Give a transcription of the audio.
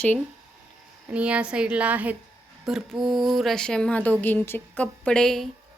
आणि या साईडला आहेत भरपूर असे म्हा दोघींचे कपडे.